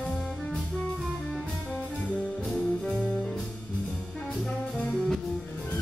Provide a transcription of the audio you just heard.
(no speech)